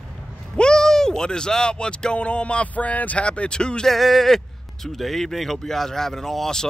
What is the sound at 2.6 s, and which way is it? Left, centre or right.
Speech, left.